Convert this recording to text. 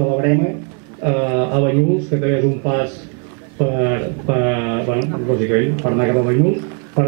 De la Brema a Banyuls, que també és un pas bueno, lògicament, per anar cap a Banyuls. Per